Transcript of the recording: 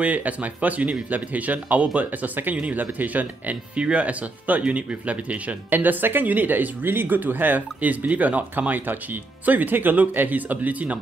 As my first unit with Levitation, Owlbert as a second unit with Levitation, and Furia as a third unit with Levitation. And the second unit that is really good to have is, believe it or not, Kamaitachi. So if you take a look at his ability number